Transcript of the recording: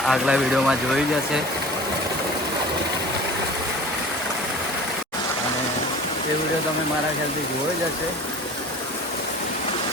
આગલા વિડીયોમાં જોઈ જશે અને એ વિડીયો તમે મારા ખ્યાલથી જોયો જ હશે.